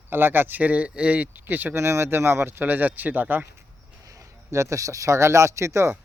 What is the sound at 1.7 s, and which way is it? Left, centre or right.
Speech, right.